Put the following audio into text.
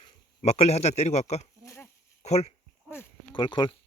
막걸리 한 잔 때리고 갈까? 그래. 콜? 콜. 콜, 콜.